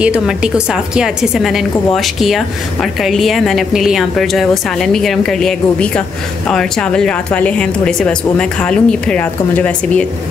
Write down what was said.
ये तो मट्टी को साफ़ किया अच्छे से, मैंने इनको वॉश किया और कर लिया है। मैंने अपने लिए यहाँ पर जो है वो सालन भी गर्म कर लिया है गोभी का, और चावल रात वाले हैं थोड़े से, बस वो मैं खा लूँगी। फिर रात को मुझे वैसे भी।